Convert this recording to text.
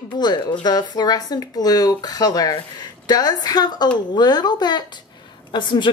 Blue, the fluorescent blue color, does have a little bit of some